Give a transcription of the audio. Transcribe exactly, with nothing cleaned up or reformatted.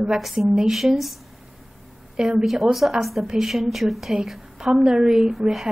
Vaccinations, and we can also ask the patient to take pulmonary rehabilitation.